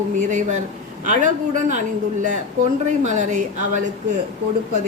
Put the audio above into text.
இறைவர் அழகுடன் அணிந்துள்ள கொன்றை மலரை அவளுக்கு கொடுப்பது.